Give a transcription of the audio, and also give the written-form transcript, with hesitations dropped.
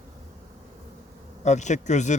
Erkek gözleri.